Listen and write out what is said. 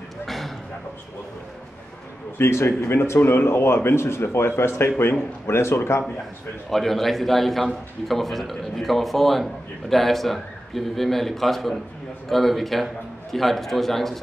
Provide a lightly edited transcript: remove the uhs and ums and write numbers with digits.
Viksø, I vinder 2-0 over Vendsyssel og får jer først 3 point. Hvordan så du kampen? Og det var en rigtig dejlig kamp. Vi kommer foran, og derefter bliver vi ved med at lægge pres på dem. Gør hvad vi kan. De har et par store chancer.